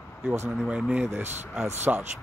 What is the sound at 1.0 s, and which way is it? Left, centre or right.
Speech, right.